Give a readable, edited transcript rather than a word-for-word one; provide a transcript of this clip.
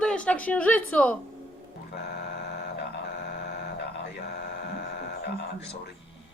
Lądujesz na księżycu! Sorry.